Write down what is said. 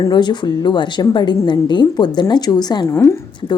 రోజు ఫుల్ వర్షం పడిందండి. పొద్దున్న చూశాను.